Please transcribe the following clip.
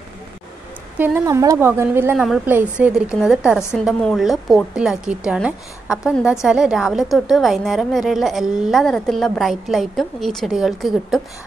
പിന്നെ നമ്മളെ ബോഗൻവില്ല നമ്മൾ പ്ലേസ് ചെയ്തിരിക്കുന്നത് ടെറസിന്റെ മുകളിൽ പോട്ടിലാക്കിയിട്ടാണ്. അപ്പോൾ എന്താ വെച്ചാൽ രാവിലെ തൊട്ട് വൈകുന്നേരം വരെയുള്ള എല്ലാ തരത്തിലുള്ള ബ്രൈറ്റ് ലൈറ്റും ഈ ചെടികൾക്ക് കിട്ടും.